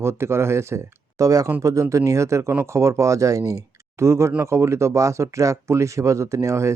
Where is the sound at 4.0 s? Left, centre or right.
Right.